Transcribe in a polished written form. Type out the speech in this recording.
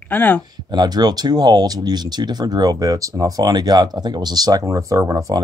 I know. And I drilled two holes using two different drill bits, and I finally got, I think it was the second one or third one, I finally